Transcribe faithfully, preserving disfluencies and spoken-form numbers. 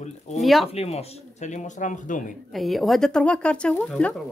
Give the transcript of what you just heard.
مية. وشوف les manches، حتى les manches راه مخدومين. اي، وهذا trois quarts هو؟ لا.